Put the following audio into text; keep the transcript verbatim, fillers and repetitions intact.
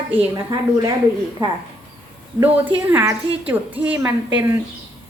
อีกนะคะ ดูแล้วดูอีกค่ะ ดูที่หาที่จุดที่มันเป็น